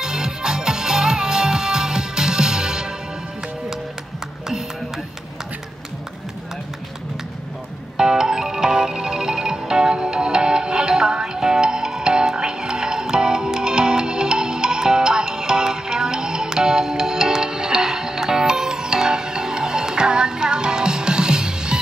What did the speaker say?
어떡해. Hey boy, listen. What is this feeling? Come on, tell me.